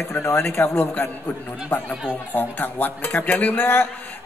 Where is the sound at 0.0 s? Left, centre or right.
Left.